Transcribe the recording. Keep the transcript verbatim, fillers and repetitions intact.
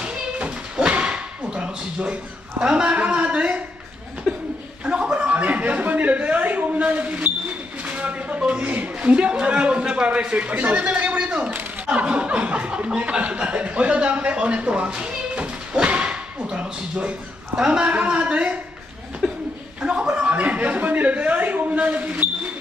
Oh, puta naman si Joy. Tama ka nga, Dre. Ano ka ba naman eh? Kasi ba nilagay? Ay, huwag mo nalagay dito. Titignan natin ito, Tony. Hindi ako. Wala, huwag na pare. Safe Ito dito, lagay mo rito. Hindi pala talaga. Oy, tandaan ko kay Onet to ha. Oh, puta naman si Joy. Tama ka nga, Dre. Ano ka ba naman eh? Kasi ba nilagay? Ay, huwag mo nalagay dito.